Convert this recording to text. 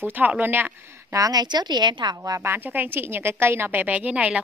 Phú Thọ luôn đấy ạ. Đó, ngày trước thì em Thảo bán cho các anh chị những cái cây nó bé bé như này là.